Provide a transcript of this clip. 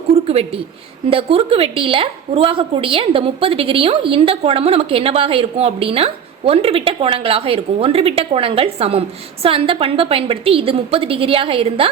குறுக்கு வெட்டி. இந்த குறுக்கு வெட்டியில் உருவாகக்கூடிய இந்த 30 டிகிரியும் இந்த கோணமும் நமக்கு என்னவாக இருக்கும் அப்படின்னா ஒன்றுவிட்ட கோணங்களாக இருக்கும். ஒன்றுவிட்ட கோணங்கள் சமம். ஸோ அந்த பண்பை பயன்படுத்தி இது 30 டிகிரியாக இருந்தால்